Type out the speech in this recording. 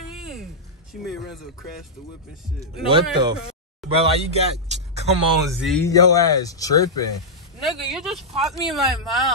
She made Renzo crash the whip and shit. No, what the f, bro? Like you got, come on, Z, your ass tripping. Nigga, you just popped me in my mouth.